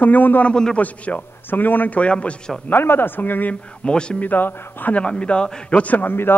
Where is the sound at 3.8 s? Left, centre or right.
Left.